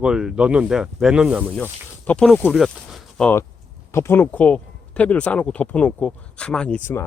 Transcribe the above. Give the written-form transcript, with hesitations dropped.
넣는데 왜 넣냐면요, 덮어놓고 우리가 덮어놓고 퇴비를 싸놓고 덮어놓고 가만히 있으면.